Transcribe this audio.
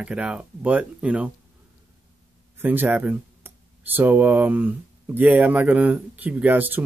It out. But, you know, things happen. So, yeah, I'm not going to keep you guys too